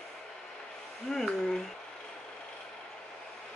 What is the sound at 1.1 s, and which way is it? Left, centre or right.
Speech, centre.